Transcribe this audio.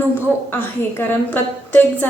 अनुभव आहे, कारण प्रत्येक जण.